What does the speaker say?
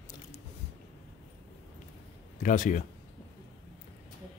Gracias.